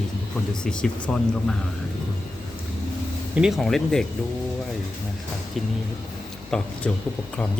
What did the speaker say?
ทุกคนดูสิชิฟฟ่อนก็มาทุกคน นี่มีของเล่นเด็กด้วยนะครับที่นี่ ตอบโจทย์ผู้ปกครอง